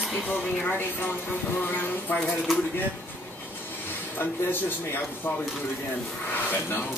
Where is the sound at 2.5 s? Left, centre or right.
Centre.